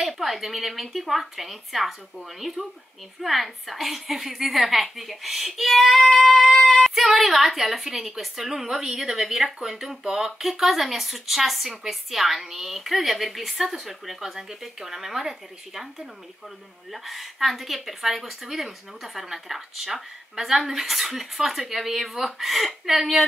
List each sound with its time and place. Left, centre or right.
0.0 s a woman's voice: centre
16.9 s a woman's voice: centre